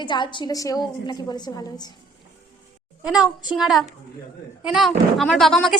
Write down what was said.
যা ছিল সেও নাকি বলেছে ভালো হয়েছে। এ নাও সিঙ্গারা, এ নাও। আমার বাবা আমাকে।